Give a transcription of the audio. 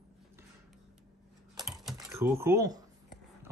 Cool, cool.